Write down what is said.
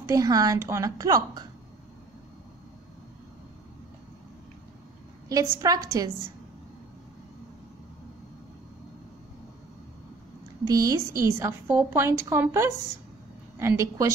The hand on a clock. Let's practice. This is a 4-point compass, and the question